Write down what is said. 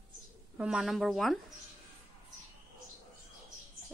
Roman number 1.